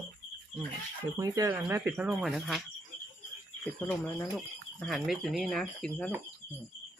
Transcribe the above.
เดี๋ยวพรุ่งนี้เจอกันแม่ปิดพัดลมก่อนนะคะ ปิดพัดลมแล้วนะลูก อาหารเม็ดอยู่นี่นะ กินซะลูก